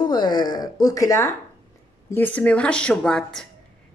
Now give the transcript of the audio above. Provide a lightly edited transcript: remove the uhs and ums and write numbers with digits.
اكله اللي يسميوها الشواط.